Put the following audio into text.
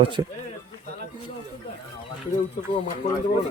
হচ্ছে।